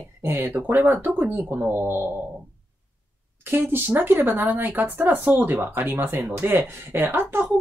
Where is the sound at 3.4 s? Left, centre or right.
Right.